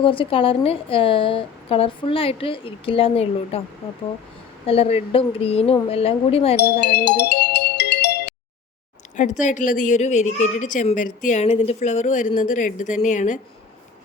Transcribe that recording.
കുറച്ച് കളറിന് കളർഫുള്ളായിട്ട് ഇരിക്കില്ല എന്നേ ഉള്ളൂ കേട്ടോ. അപ്പോൾ നല്ല റെഡും ഗ്രീനും എല്ലാം കൂടി വരുന്നതാണ് ഈ ഒരു. അടുത്തായിട്ടുള്ളത് ഈ ഒരു വെരിഗേറ്റഡ് ചെമ്പരത്തിയാണ്. ഇതിന്റെ ഫ്ലവർ വരുന്നത് റെഡ് തന്നെയാണ്.